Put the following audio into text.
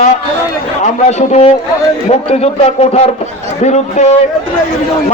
আমরা শুধু মুক্তিযোদ্ধা কোঠার বিরুদ্ধে।